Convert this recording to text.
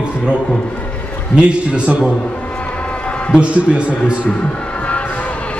W tym roku nieść ze sobą do szczytu Jasnogórskiego.